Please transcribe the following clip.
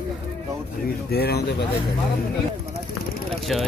अभी दे रहा हूँ तो पता चलेगा। अच्छा।